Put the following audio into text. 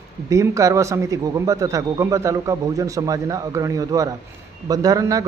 ભીમ કારવા સમિતિ ઘોઘંબા તથા ઘોઘંબા તાલુકા બહુજન સમાજના અગ્રણીઓ દ્વારા બંધારણના.